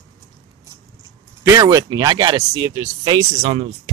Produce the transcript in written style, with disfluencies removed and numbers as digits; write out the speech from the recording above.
Bear with me. I gotta see if there's faces on those.